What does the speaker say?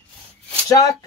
Čak.